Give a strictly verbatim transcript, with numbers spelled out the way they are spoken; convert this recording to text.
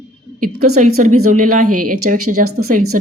इतकं सैलसर भिजवलेलं आहे, याच्यापेक्षा जास्त सैलसर.